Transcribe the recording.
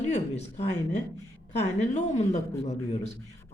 Muyuz? Keine, keine Lomen'da kullanıyoruz.